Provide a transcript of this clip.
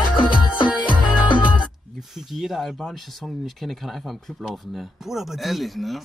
Gefühlt jeder albanische Song, den ich kenne, kann einfach im Club laufen, ne? Bruder, aber ehrlich, ne?